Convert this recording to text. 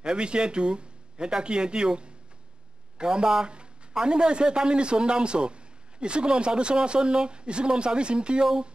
Hën wisi ën tuu, hën ta kii hën tio. Gaan baa, andi mbei i seei ta mindi soni da mi sö? I si kuma mi sa du sö wan soni nö? I si kuma mi sa wisi mi tio?